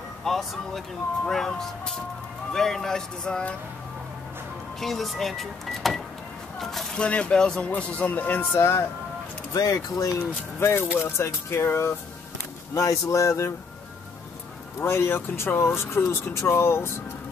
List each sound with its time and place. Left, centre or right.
0.2 s speech: centre
4.7 s speech: centre
7.0 s speech: centre
8.5 s speech: left
9.5 s speech: left
12.7 s speech: left
14.8 s speech: left